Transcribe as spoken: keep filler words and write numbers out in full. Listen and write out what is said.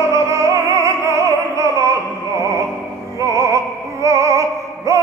La la la la la la la.